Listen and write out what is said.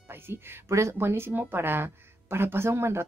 Spicy, pero es buenísimo para pasar un buen rato.